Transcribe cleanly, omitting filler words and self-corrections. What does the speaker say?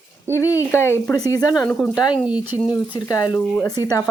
ఇవి ఇంకా ఇప్పుడు సీజన్ అనుకుంటా. ఈ చిన్ని ఉసిరికాయలు, సీతాఫలం.